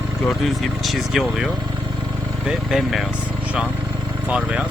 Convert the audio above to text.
Gördüğünüz gibi çizgi oluyor ve bembeyaz. Şu an far beyaz.